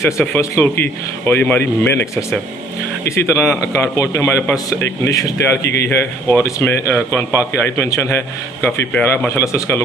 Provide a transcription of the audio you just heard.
Access है first floor की और ये हमारी मेन एक्सेस है। इसी तरह कार पोर्च में हमारे पास एक निश तैयार की गई है और इसमें कुरान पाक की आयत मेंशन है, काफ़ी प्यारा माशाल्लाह से इसका।